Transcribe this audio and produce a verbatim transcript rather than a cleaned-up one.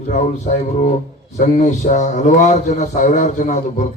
ರಾಹುಲ್ ಸಾಹೇಬರು, ಸಂಗಮೇಶ, ಹಲವಾರು ಜನ, ಸಾವಿರಾರು ಜನ ಅದು ಬರ್ತಾರೆ.